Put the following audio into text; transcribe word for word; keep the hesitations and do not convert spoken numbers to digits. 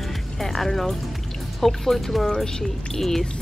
Uh, I don't know. Hopefully tomorrow she is.